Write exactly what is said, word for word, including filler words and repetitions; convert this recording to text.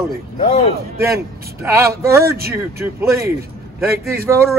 No. Then I urge you to please take these voter